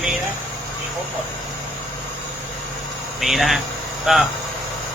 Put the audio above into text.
มีนะ มีครบหมด มีนะฮะ ก็